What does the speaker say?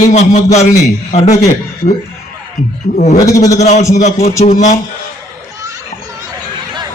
మహమ్మద్ గారిని అడ్వకేట్ వేదిక మీదకి రావాల్సిందిగా కోరుచూ ఉన్నాం.